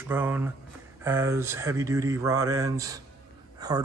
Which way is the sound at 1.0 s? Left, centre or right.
Centre.